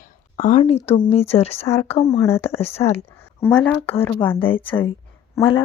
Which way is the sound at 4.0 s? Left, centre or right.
Centre.